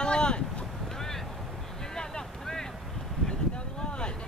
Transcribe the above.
The line. Down the line.